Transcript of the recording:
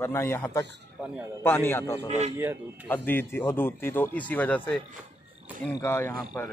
वरना यहाँ तक पानी आता था। ये हदूद थी, तो इसी वजह से इनका यहाँ पर।